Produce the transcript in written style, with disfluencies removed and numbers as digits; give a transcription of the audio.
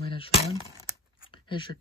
-1. Here's your